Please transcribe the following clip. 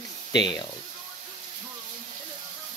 Tails.